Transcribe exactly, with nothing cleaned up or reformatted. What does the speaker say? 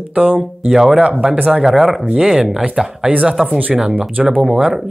Y ahora va a empezar a cargar bien, ahí está, ahí ya está funcionando. Yo la puedo mover.